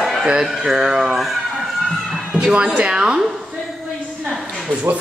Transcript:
Good girl. Do you want down?